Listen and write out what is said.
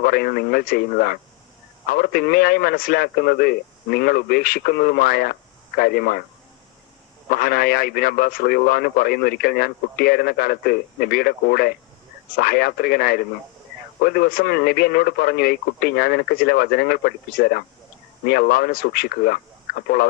പറയുന്നത് നിങ്ങൾ ചെയ്യുന്നതാണ്. അവർ തിന്മയായി മനസ്സിലാക്കുന്നത് നിങ്ങൾ ഉപേക്ഷിക്കുന്നതുമായ കാര്യമാണ്. മഹാനായ ഇബ്നു അബ്ബാസ് റളിയല്ലാഹു അൻഹു പറയുന്നു, ഒരിക്കൽ ഞാൻ കുട്ടിയായിരുന്ന കാലത്ത് നബിയുടെ കൂടെ സഹയാത്രികനായിരുന്നു. ഒരു ദിവസം നബി എന്നോട് പറഞ്ഞു, ഏയ് കുട്ടി, ഞാൻ നിനക്ക് ചില വചനങ്ങൾ പഠിപ്പിച്ചു തരാം, നീ അള്ളാഹുവിനെ സൂക്ഷിക്കുക. അപ്പോൾ